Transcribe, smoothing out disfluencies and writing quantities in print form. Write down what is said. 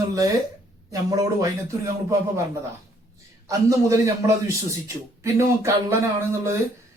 എന്നുള്ളത് നമ്മളോട് വൈലത്തൂർ തങ്ങളുപ്പാപ്പ പറഞ്ഞതാ. അന്ന് മുതൽ നമ്മളത് വിശ്വസിച്ചു. പിന്നെ ഓൻ കള്ളനാണെന്നുള്ളത്.